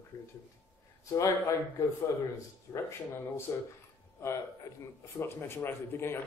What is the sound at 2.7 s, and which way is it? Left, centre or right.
Speech, left.